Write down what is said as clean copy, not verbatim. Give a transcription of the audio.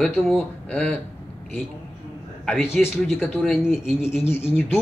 Поэтому, а ведь есть люди, которые и не думают.